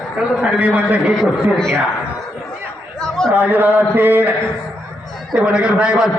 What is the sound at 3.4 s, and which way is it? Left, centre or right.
Speech, centre.